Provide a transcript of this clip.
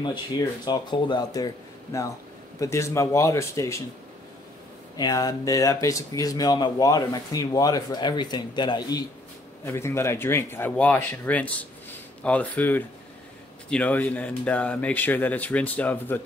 Much here. It's all cold out there now. But this is my water station. And that basically gives me all my water, my clean water for everything that I eat, everything that I drink. I wash and rinse all the food, you know, and make sure that it's rinsed of the